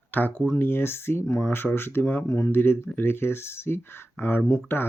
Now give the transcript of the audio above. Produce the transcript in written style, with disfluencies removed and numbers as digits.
ঠাকুর নিয়ে এসেছি, মা সরস্বতী মা মন্দিরে রেখে এসেছি। আর মুখটা।